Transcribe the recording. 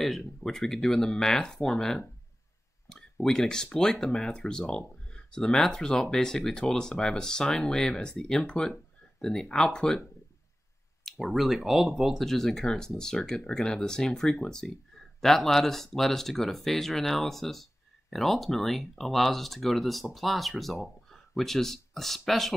Which we could do in the math format. We can exploit the math result. So the math result basically told us if I have a sine wave as the input, then the output, or really all the voltages and currents in the circuit, are going to have the same frequency. That led us to go to phasor analysis, and ultimately allows us to go to this Laplace result, which is a special